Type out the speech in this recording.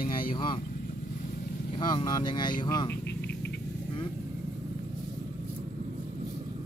ยังไงอยู่ห้อง อยู่ห้องนอนยังไงอยู่ห้อง หืม?